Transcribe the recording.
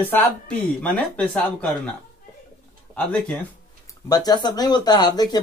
पेशाब पी माने पेशाब करना। अब देखिए बच्चा सब नहीं बोलता है। अब देखिए।